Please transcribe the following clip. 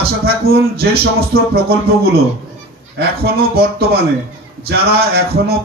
পাশে থাকুন। যে সমস্ত প্রকল্পগুলো এখনো বর্তমানে যারা এখনো।